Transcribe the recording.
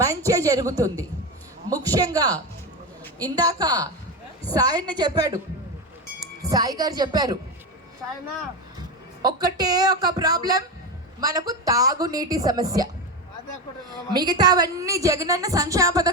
మంచిగా జరుగుతుంది. ముఖ్యంగా ఇందాక సాయన్న చెప్పాడు, సాయి గారు చెప్పారు, ఒక్కటే ఒక ప్రాబ్లం మనకు తాగునీటి సమస్య. మిగతావన్నీ జగనన్న సంక్షేమ.